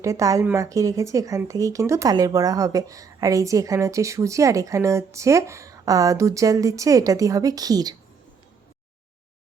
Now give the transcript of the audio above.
তাল মাখিয়ে রেখেছে, এখান থেকেই কিন্তু তালের বড়া হবে। আর এই যে এখানে হচ্ছে সুজি, আর এখানে হচ্ছে দুধ জাল দিচ্ছে, এটা দিয়ে হবে ক্ষীর।